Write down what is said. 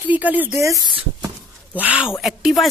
Vehicle is this? Wow, Activa.